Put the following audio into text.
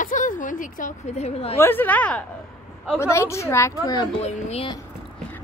I saw this one TikTok where they were like, Where's it at? Oh, where they tracked where a balloon went.